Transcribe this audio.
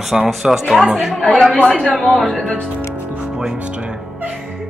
Samo sve ostalo može. A ja mislim da može, da će. Uf, bojim se čega.